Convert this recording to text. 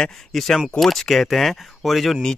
इसे हम कोच कहते हैं। और ये जो नीचे